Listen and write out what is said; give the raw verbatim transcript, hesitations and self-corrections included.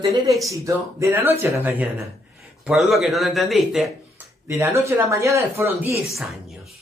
Tener éxito de la noche a la mañana. Por la duda que no lo entendiste, de la noche a la mañana fueron diez años.